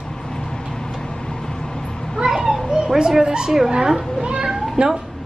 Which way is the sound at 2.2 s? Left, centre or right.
Centre.